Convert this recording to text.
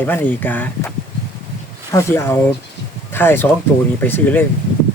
มานี่กะ เฮาสิเอา ท้ายสองตัวนี้ไปซื้อเลข